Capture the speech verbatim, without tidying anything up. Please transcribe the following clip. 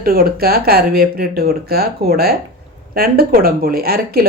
ഇട്ട് കൊടുക്കുക, കറിവേപ്പില ഇട്ട് കൊടുക്കുക, കൂടെ രണ്ട് കുടംപുളി, അര കിലോ.